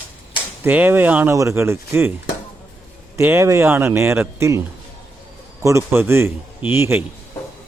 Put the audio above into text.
தேவையானவர்களுக்கு தேவையான நேரத்தில் கொடுப்பது ஈகை.